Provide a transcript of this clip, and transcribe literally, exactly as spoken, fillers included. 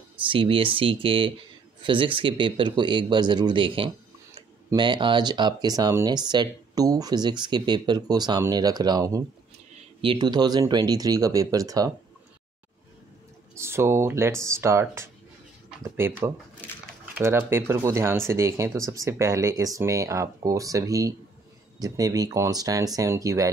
C B S E के physics के paper को एक बार ज़रूर देखें। मैं आज आपके सामने set to physics के पेपर को सामने रख रहा हूँ। ये two thousand twenty three का पेपर था। So let's start the paper. अगर आप पेपर को ध्यान से देखें तो सबसे पहले इसमें आपको सभी जितने भी कॉन्स्टेंट्स हैं उनकी वैल्यू।